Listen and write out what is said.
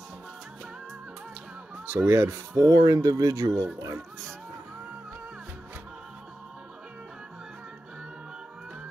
So we had four individual ones.